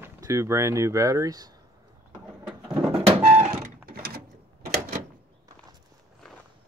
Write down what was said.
Two brand new batteries.